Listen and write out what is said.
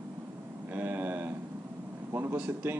Quando você tem